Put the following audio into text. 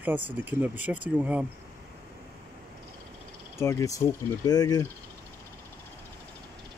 Platz und die Kinder Beschäftigung haben. Da geht's hoch in die Berge.